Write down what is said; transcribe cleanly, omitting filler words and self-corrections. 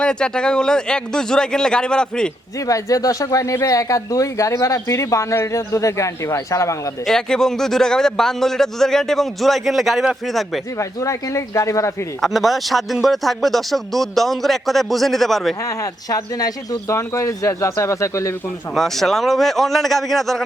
4 টাকা বললেন 1 2 জোড়াই কিনলে গাড়ি ভাড়া ফ্রি। জি ভাই, যে দর্শক ভাই নেবে 1 আর 2 গাড়ি ভাড়া ফ্রি, 52 লিটার দুধের গ্যারান্টি ভাই সারা বাংলাদেশ। 1 এবং 2 দুটো গাড়িতে 52 লিটার দুধের গ্যারান্টি এবং জোড়াই কিনলে গাড়ি ভাড়া ফ্রি থাকবে। জি ভাই, জোড়াই কিনলে গাড়ি ভাড়া ফ্রি। আপনার বাজার 7 দিন পরে থাকবে, দর্শক দুধ দহন করে এক কথায় বুঝে নিতে পারবে। হ্যাঁ হ্যাঁ, 7 দিন আসি দুধ দহন করে যাচাই বাছাই করলে কোনো সমস্যা নেই। মাশাআল্লাহ। আমরা ভাই অনলাইনে গাভি কেনার দরকার।